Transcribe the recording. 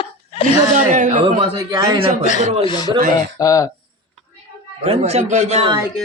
હવે પાછો કે આ નાખો. બરોબર. હા. ઘનશ્યામભાઈ જ્યાં કે.